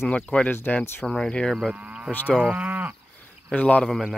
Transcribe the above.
Doesn't look quite as dense from right here, but there's a lot of them in there.